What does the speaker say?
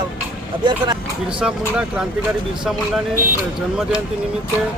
અભ્યર્થના. બિરસા મુંડા, ક્રાંતિકારી બિરસા મુંડાની જન્મજયંતિ નિમિત્તે.